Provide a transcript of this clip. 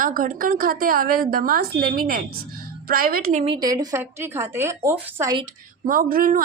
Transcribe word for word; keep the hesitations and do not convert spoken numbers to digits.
ઘડકણ ખાતે આવેલ દમાસ લેમિનેટ્સ private limited factory ખાતે of site mock ડ્રીલનું.